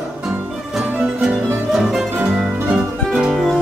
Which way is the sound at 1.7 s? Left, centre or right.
Centre.